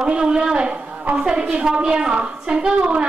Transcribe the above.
ไม่รู้เรื่องเลยอ๋อเศรษฐกิจพอเพียงเหรอฉันก็รู้นะ